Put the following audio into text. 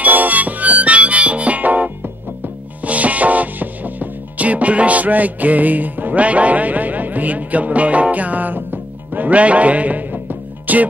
Gibberish reggae, reggae, fi'n Gymro i'r gar, reggae.